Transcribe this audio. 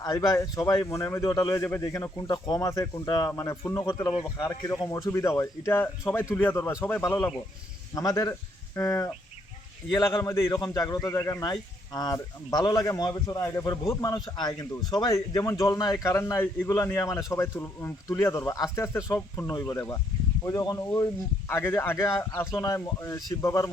আইবা সবাই মনের মধ্যে ওটা লয়ে যাবে যেখানে কোনটা কম আছে, কোনটা মানে পূর্ণ করতে লাগবো, কার কীরকম অসুবিধা হয়, এটা সবাই তুলিয়া ধরবা, সবাই ভালো লাগবো। আমাদের এই এলাকার মধ্যে এরকম জাগ্রত জায়গা নাই, আর ভালো লাগে মহাবীরছড়া আইলে পরে বহুত মানুষ আয়, কিন্তু সবাই যেমন জল নাই, কারেন্ট নাই, এগুলা নিয়ে মানে সবাই তুলিয়া ধরবা, আস্তে আস্তে সব পূর্ণ হইব দেখবা। ওই যখন ওই আগে যে আগে আসলো না শিব বাবার।